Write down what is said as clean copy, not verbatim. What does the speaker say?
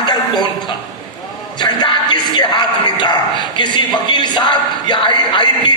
कौन था, झंडा किसके हाथ में था? किसी वकील साहब या IP।